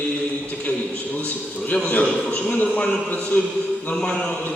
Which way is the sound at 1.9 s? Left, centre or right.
Left.